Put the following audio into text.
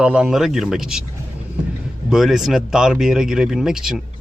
Alanlara girmek için, böylesine dar bir yere girebilmek için.